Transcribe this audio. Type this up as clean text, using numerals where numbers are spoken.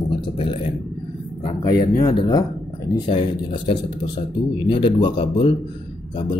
Ke PLN. Rangkaiannya adalah, ini saya jelaskan satu persatu. Ini ada dua kabel, kabel.